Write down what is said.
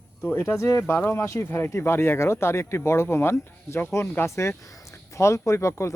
তো এটা যে 12 মাসি ভ্যারাইটি বাড়ি 11, তারই একটি বড় প্রমাণ। যখন গাছে ফল পরিপক্ক।